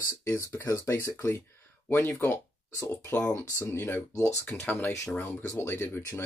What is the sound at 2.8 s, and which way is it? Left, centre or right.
Speech, left.